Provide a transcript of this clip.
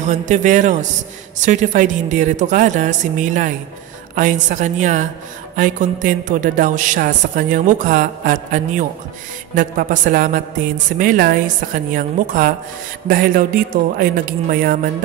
Hontiveros, certified hindi retokada si Melai. Ayon sa kanya, ay kontento na daw siya sa kanyang mukha at anyo. Nagpapasalamat din si Melai sa kanyang mukha dahil daw dito ay naging mayaman.